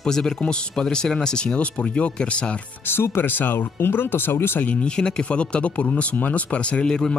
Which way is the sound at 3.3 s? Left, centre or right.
Left.